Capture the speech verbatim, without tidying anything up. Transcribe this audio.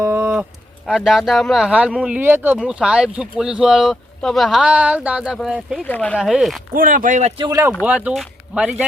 આ દાદા હમણાં હાલ હું લીએ કે હું સાહેબ છું પોલીસ વાળો, તો હમણાં હાલ દાદા પેલા થઈ જવાના હે. કોણ હે ભાઈ વચ્ચે ઓલા ઉભો હતું મારી જાય.